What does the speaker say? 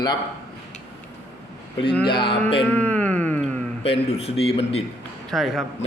รับ ปริญญาเป็นดุษฎีบัณฑิต ใช่ครับ